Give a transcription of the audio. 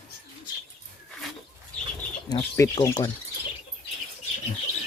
นะปิดกรงก่อน